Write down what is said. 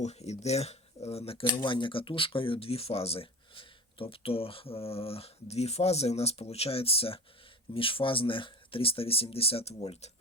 Іде на керування катушкою дві фази. Тобто дві фази у нас виходить міжфазне 380 вольт.